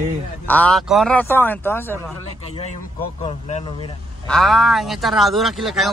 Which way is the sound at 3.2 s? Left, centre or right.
Centre.